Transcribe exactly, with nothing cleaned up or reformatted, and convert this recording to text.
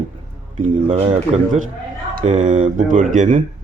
Bin yıllara yakındır. E, bu bölgenin.